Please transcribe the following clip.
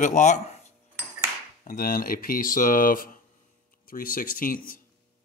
Lock, and then a piece of 3/16.